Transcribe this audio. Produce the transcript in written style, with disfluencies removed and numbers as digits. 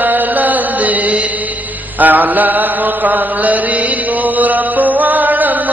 لاندې اعلی مقام لري نور په واړه.